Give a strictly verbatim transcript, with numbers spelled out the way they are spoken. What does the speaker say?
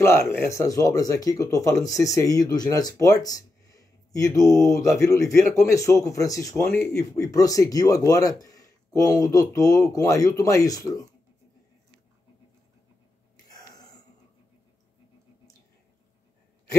Claro, essas obras aqui que eu estou falando, C C I do Ginásio Esportes e do da Vila Oliveira, começou com o Franciscone e, e prosseguiu agora com o doutor, com Ailton Maestro.